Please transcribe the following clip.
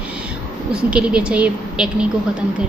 उनके लिए भी अच्छा ये एक्ने को ख़त्म करे।